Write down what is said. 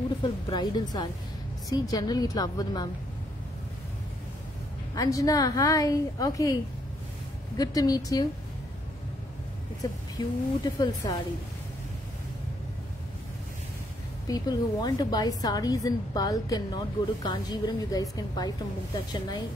Beautiful bridal saree. See, generally ఇట్లా అవ్వదు ma'am. Anjana, hi. Okay, good to meet you. It's a beautiful saree. People who want to buy sarees in bulk and not go to Kanjeevaram, you guys can buy from Mugdha Chennai.